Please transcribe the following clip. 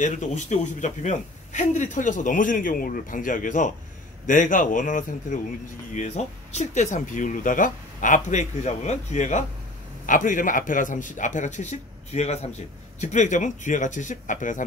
예를 들어 50대 50이 잡히면 핸들이 털려서 넘어지는 경우를 방지하기 위해서 내가 원하는 상태로 움직이기 위해서 7대3 비율로다가 앞브레이크 잡으면 뒤에가, 앞브레이크 잡으면 앞에가 30, 앞에가 70, 뒤에가 30, 뒷브레이크 잡으면 뒤에가 70, 앞에가